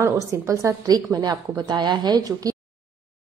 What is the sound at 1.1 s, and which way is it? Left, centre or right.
A woman's voice, right.